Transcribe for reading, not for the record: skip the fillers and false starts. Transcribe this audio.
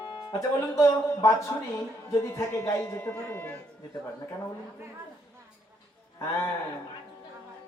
আচ্ছা বলুন তো, বাছুরি যদি থাকে গাই যেতে পারে? যেতে পারে না। কেন বলুন তো? হ্যাঁ।